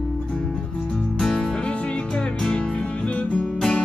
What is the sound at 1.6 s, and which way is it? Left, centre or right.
Music, left.